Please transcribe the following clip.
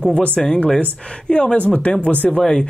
Com você em inglês e ao mesmo tempo você vai